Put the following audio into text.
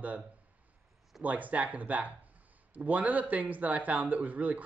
The like stack in the back. One of the things that I found that was really